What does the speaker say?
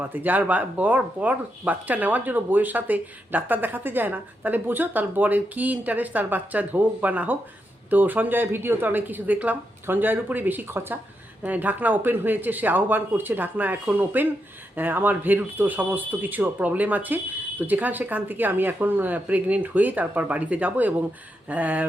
যার বর বর বাচ্চা নেওয়ার জন্য বউয়ের সাথে ডাক্তার দেখাতে যায় না, তাহলে বোঝো তার বরের কী ইন্টারেস্ট, তার বাচ্চা হোক বা না হোক। তো সঞ্জয়ের ভিডিওতে অনেক কিছু দেখলাম, সঞ্জয়ের উপরে বেশি খচা। ঢাকনা ওপেন হয়েছে, সে আহ্বান করছে ঢাকনা এখন ওপেন, আমার ভেরুর তো সমস্ত কিছু প্রবলেম আছে, তো যেখান সেখান থেকে আমি এখন প্রেগনেন্ট হয়ে তারপর বাড়িতে যাব এবং।